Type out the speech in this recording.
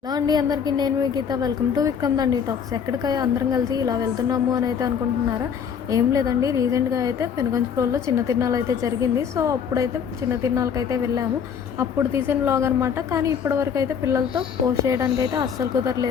Hello అండి అందరికీ, నేను మీ గీత. Welcome to Vikram Dandi talks. ఎక్కడికైనా అందరం కలిసి ఇలా వెళ్తున్నాము అని అయితే అనుకుంటున్నారా? ఏం లేదండి, రీసెంట్గా అయితే పెనుగంచిప్రోలులో చిన్న తిరునాళ్ళు అయితే జరిగింది. సో అప్పుడైతే చిన్న తిరునాళ్ళకైతే వెళ్ళాము. అప్పుడు తీసిన వ్లాగ్ అనమాట. కానీ ఇప్పటివరకు అయితే పిల్లలతో పోస్ట్ చేయడానికి అయితే అస్సలు కుదరలేదు.